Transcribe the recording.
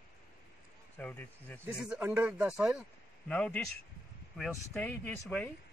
So this is under the soil? No, this will stay this way.